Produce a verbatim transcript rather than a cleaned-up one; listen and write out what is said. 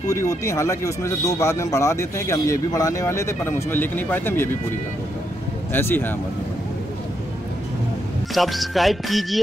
पूरी होती हैं। हालांकि उसमें से दो बाद में बढ़ा देते हैं कि हम ये भी बढ़ाने वाले थे पर हम उसमें लिख नहीं पाए थे, हम ये भी पूरी कर देते हैं। ऐसी है आम आदमी पार्टी। सब्सक्राइब कीजिए।